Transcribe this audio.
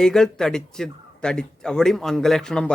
കൈകൾ തടിച്ച് അവിടെയും അംഗലക്ഷണം.